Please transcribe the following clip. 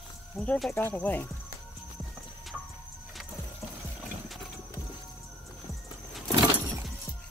I wonder if it got away.